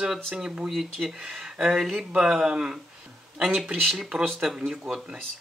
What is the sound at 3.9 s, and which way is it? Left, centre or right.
Speech, centre.